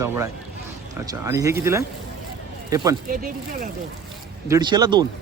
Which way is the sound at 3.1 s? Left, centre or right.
Right.